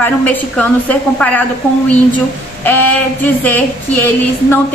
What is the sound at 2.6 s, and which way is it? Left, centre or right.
A woman's voice, centre.